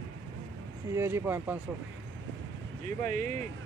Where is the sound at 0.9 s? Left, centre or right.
Centre.